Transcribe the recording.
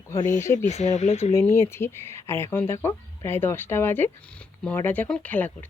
ঘরে এসে বিছানাগুলো তুলে নিয়েছি। আর এখন দেখো প্রায় 10টা বাজে, মহারাজ এখন খেলা করছে।